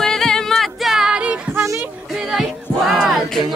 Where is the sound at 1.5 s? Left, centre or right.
Right.